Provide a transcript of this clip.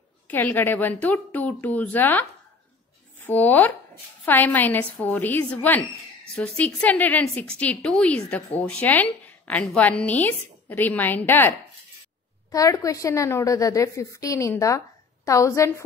ಕೆಳಗಡೆ ಬಂತು 2 2 4, 5 minus 4 is 1. So 662 is the quotient and 1 is remainder. Third question ನೋಡೋದಾದ್ರೆ 15 ಇಂದ 1400.